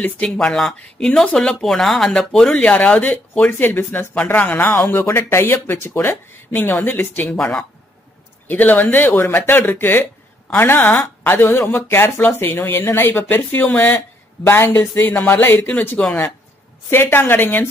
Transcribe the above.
Listing பண்ணலாம். இன்னும் சொல்ல போனா அந்த பொருள் யாராவது ஹோல்சேல் பிசினஸ் பண்றாங்கன்னா அவங்க கூட டைஅப் வச்சு கூட நீங்க வந்து லிஸ்டிங் பண்ணலாம். இதுல வந்து ஒரு மெத்தட் இருக்கு, ஆனா அது வந்து ரொம்ப கேர்ஃபுல்லா செய்யணும். என்னன்னா இப்ப பெர்ஃபியூமு, பேங்கிள்ஸ் இந்த மாதிரிலாம் இருக்குன்னு வச்சுக்கோங்க. சேட்டாங்கடைங்கன்னு.